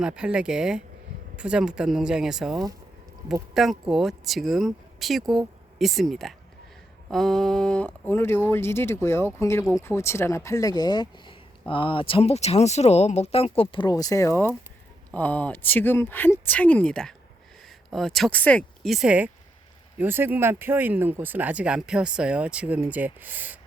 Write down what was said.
8렉에 부자목단 농장에서 목단꽃 지금 피고 있습니다. 오늘이 5월 1일이고요. 010-957-18렉에 전북 장수로 목단꽃 보러 오세요. 지금 한창입니다. 적색, 이색, 요색만 피어 있는 곳은 아직 안 피었어요. 지금 이제